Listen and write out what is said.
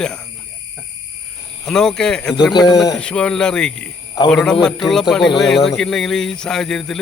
എന്നാൽ ഓക്കെ, എത്രയും പെട്ടെന്ന് കൃഷിഭവനിൽ അറിയിക്കുക. അവരുടെ മറ്റുള്ള പണികൾ ഏതൊക്കെ ഉണ്ടെങ്കിലും ഈ സാഹചര്യത്തിൽ.